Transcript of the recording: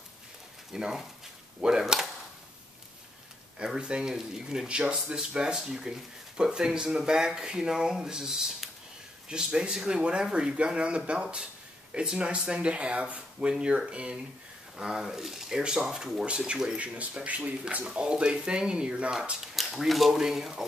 You know, whatever. Everything is, you can adjust this vest, you can put things in the back, you know, this is just basically whatever. You've got it on the belt. It's a nice thing to have when you're in airsoft war situation, especially if it's an all-day thing and you're not reloading a